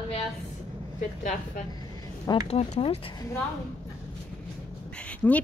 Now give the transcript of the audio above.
LWS betreffen. Warte, warte, warte. Nie.